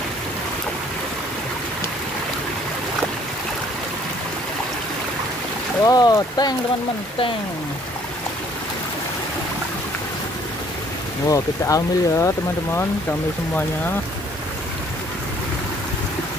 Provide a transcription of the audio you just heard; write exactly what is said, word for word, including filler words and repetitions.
Wow, tank teman-teman, tank. Wow, kita ambil ya teman-teman, kita ambil semuanya.